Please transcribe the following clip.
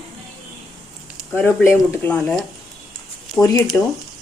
கருவேப்பிலையும் போட்டுக்கலாம். அதில் பொரியட்டும்.